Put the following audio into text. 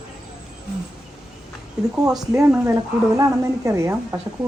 ഇത് കോസ്റ്റ്ലിയാണ്, വില കൂടുതലാണെന്ന് എനിക്കറിയാം. പക്ഷെ.